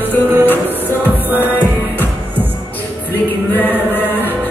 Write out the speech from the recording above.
So fine. Flicking.